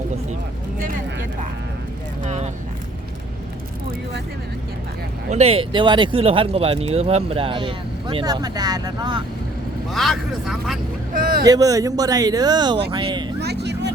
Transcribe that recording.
กว่าสิบ เซเว่น7 บาท อ๋อ โอ้ยอยู่ว่าเซเว่นมัน7 บาท มันได้แต่ว่าได้คืนละพันกว่าบาทนี่ก็ธรรมดาเด้ บ่ แม่นบ่ ธรรมดาแล้วเนาะ มาคือละ3,000 เออ เจเบอร์ยังบ่ได้เด้อบอกให้ มาคิดว่า